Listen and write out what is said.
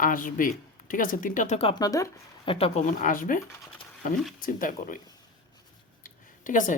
আসবে, ঠিক আছে? তিনটা থেকে আপনাদের একটা কমন আসবে আমি চিন্তা করি, ঠিক আছে?